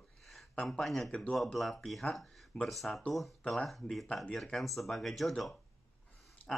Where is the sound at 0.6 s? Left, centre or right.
Centre.